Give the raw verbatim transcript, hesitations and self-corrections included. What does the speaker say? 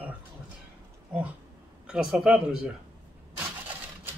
Так вот. О, красота, друзья.